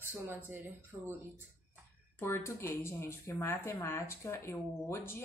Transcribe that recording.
Sua matéria favorita? Português, gente, porque matemática eu odiava.